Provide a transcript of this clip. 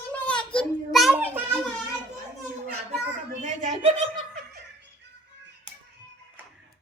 বোঝাই যায় না।